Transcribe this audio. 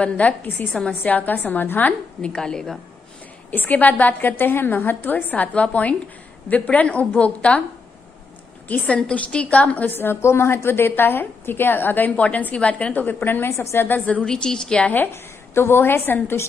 प्रबंधक किसी समस्या का समाधान निकालेगा। इसके बाद बात करते हैं महत्व, सातवां पॉइंट, विपणन उपभोक्ता की संतुष्टि को महत्व देता है। ठीक है, अगर इंपॉर्टेंस की बात करें तो विपणन में सबसे ज्यादा जरूरी चीज क्या है, तो वो है संतुष्टि।